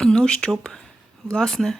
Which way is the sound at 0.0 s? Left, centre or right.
Centre.